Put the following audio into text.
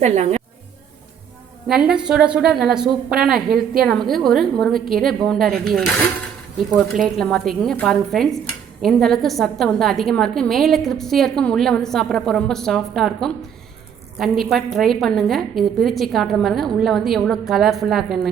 நல்லா சுட சுட நல்லா சூப்பரான ஹெல்த்தியாக நமக்கு ஒரு முருங்கைக்கீரை போண்டா ரெடி ஆகிடுச்சு. இப்போ ஒரு பிளேட்டில் மாற்றிக்கிங்க. பாருங்கள் ஃப்ரெண்ட்ஸ், எந்த அளவுக்கு சத்தம் வந்து அதிகமாக இருக்குது. மேலே கிரிப்ஸியாக இருக்கும், உள்ளே வந்து சாப்பிட்றப்போ ரொம்ப சாஃப்டாக இருக்கும். கண்டிப்பாக ட்ரை பண்ணுங்கள். இது பிரித்து காட்டுற மாதிரிங்க, உள்ளே வந்து எவ்வளோ கலர்ஃபுல்லாக இருக்குன்னு.